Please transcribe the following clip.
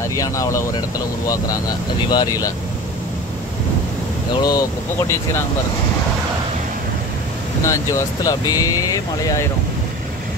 ஹரியானாவில் ஒரு இடத்துல உருவாக்குறாங்க, ரிவாரியில். எவ்வளோ குப்பை கொட்டி வச்சுக்கிறாங்க பாருங்க. இன்னும் 5 வருஷத்தில் அப்படியே மழையாயிரும்.